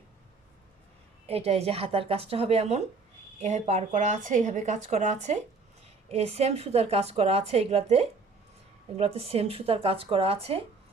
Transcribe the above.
এটা এই যে হাতার কাজটা হবে এমন, এভাবে পার করা আছে, এইভাবে কাজ করা আছে, এই সেম সুতার কাজ করা আছে, এগুলাতে সেম সুতার কাজ করা আছে।